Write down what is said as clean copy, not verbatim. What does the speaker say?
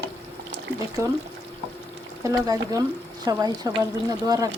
দেখুন, হ্যালো গাইজগণ, সবাই সবার জন্য দোয়া রাখবেন।